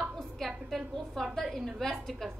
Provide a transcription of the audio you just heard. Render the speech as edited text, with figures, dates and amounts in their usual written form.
उस कैपिटल को further invest कर।